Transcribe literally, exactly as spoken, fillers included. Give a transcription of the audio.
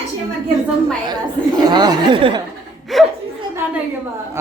અમારા ઘેર જમવા આવ્યા છે. હા. નાના એવા.